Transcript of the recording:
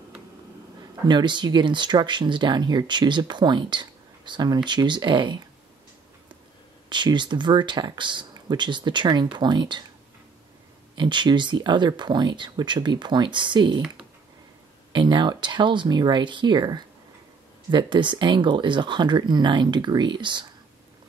Notice you get instructions down here, choose a point. So I'm going to choose A. Choose the vertex, which is the turning point, and choose the other point, which will be point C. And now it tells me right here that this angle is 109 degrees.